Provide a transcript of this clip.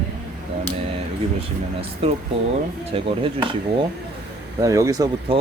그 다음에 여기 보시면은 스티로폴 제거를 해주시고, 그 다음에 여기서부터.